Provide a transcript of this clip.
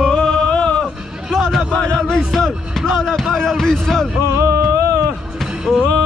Blow the final whistle! Blow the final whistle! Oh, oh.